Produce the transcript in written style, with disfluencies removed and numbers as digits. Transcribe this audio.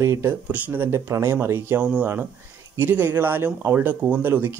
പുരുഷന് തന്റെ പ്രണയം അറിയിക്കാവുന്നതാണ്. ഇരു കൈകളാലും അവളുടെ കൂന്തൽ ഒതുക്കി.